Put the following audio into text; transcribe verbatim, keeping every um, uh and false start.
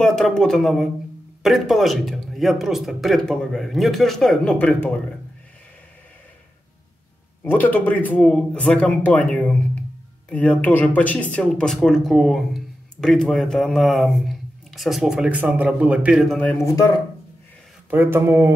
Отработанного, предположительно, я просто предполагаю, не утверждаю, но предполагаю. Вот эту бритву за компанию я тоже почистил, поскольку бритва эта, она, со слов Александра, была передана ему в дар. Поэтому